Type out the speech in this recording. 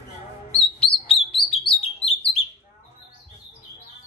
(no speech)